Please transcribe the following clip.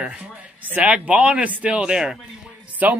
Zach Bond is still there. So